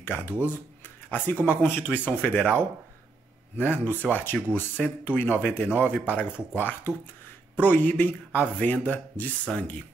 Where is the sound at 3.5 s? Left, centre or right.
Left.